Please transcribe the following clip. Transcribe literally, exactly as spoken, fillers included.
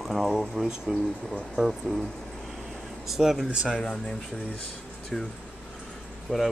All over his food or her food. Still haven't decided on names for these two, but I